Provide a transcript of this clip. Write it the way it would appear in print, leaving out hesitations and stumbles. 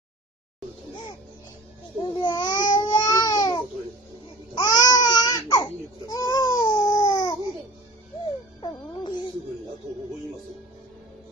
すぐに後を追います。